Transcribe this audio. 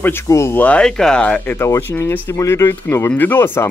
Кнопочку лайка, это очень меня стимулирует к новым видосам.